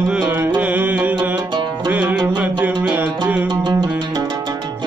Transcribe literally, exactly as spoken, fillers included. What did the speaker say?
Eyle verme demedim mi?